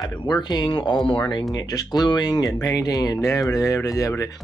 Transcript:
I've been working all morning, just gluing and painting and blah, blah, blah, blah, blah.